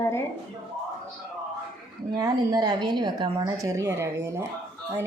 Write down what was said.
ഞാൻ ഇന്നൊരു അവിയൽ വെക്കാൻ പോണ, ചെറിയൊരു അവിയൽ. അതിന്.